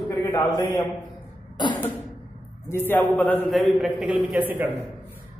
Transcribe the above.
करके डाल देंगे हम, जिससे आपको पता चलता है भी प्रैक्टिकल भी कैसे करना है।